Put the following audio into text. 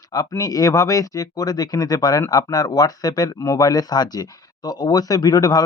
আপনি এভাবেই চেক করে দেখে নিতে পারেন আপনার হোয়াটসঅ্যাপের মোবাইলের সাহায্যে। তো অবশ্যই ভিডিওটি ভালো।